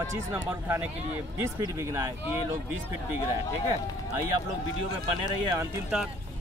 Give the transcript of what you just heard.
25 number उठाने के लिए 20 फीट बिगना है, ये लोग 20 फीट बिग रहे हैं, ठीक है। आइए आप लोग वीडियो में बने रहिए अंतिम तक।